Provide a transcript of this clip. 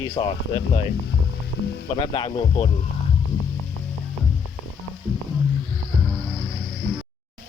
รีสอร์ท search เลย ปนัดดาเมืองพล